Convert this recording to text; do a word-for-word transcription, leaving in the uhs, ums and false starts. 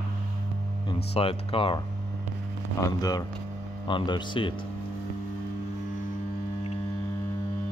Inside car, under, under seat.